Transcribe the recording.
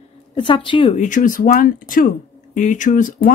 It's up to you. You choose 1, 2. You choose 1.